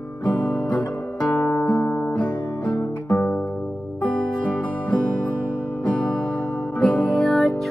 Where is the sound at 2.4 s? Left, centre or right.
Left.